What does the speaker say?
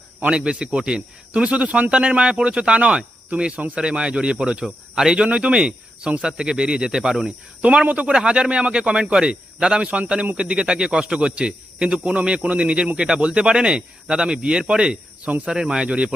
অনেক বেশি কঠিন। তুমি শুধু সন্তানের মায়া পড়েছো তা নয়, তুমি এই সংসারের মায়া জড়িয়ে পড়েছো, আর এই জন্যই তুমি সংসার থেকে বেরিয়ে যেতে পারোনি। তোমার মতো করে হাজার মেয়ে আমাকে কমেন্ট করে, দাদা আমি সন্তানের মুখের দিকে তাকিয়ে কষ্ট করছি, কিন্তু কোনো মেয়ে কোনোদিন নিজের মুখে এটা বলতে পারে না, দাদা আমি বিয়ের পরে সংসারের মায়া জড়িয়ে।